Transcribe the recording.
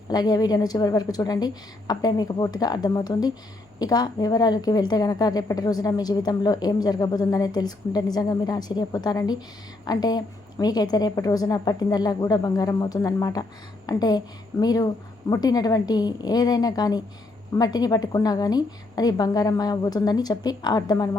అలాగే వీడియోను చివరి వరకు చూడండి, అప్పుడే మీకు పూర్తిగా అర్థమవుతుంది. ఇక వివరాలకి వెళ్తే కనుక రేపటి రోజున మీ జీవితంలో ఏం జరగబోతుందనేది తెలుసుకుంటే నిజంగా మీరు ఆశ్చర్యపోతారండి. అంటే మీకైతే రేపటి రోజున పట్టిందల్లా కూడా బంగారం అవుతుందన్నమాట. అంటే మీరు ముట్టినటువంటి ఏదైనా కానీ, మట్టిని పట్టుకున్నా కానీ అది బంగారం అవుతుందని చెప్పి అర్థం అన్నమాట.